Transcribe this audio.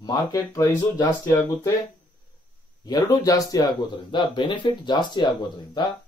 Market price ಜಾಸ್ತಿ ಆಗುತ್ತೆ. ಎರಡೂ ಜಾಸ್ತಿ ಆಗೋದ್ರಿಂದ, ಬೆನಿಫಿಟ್ ಜಾಸ್ತಿ ಆಗೋದ್ರಿಂದ.